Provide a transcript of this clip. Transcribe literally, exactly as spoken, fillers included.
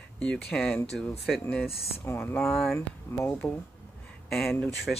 You can do fitness online, mobile, and nutrition.